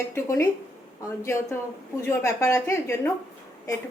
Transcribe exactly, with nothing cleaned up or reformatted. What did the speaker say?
একটুখানি, যেহেতু পুজোর ব্যাপার আছে, ওই জন্য একটু।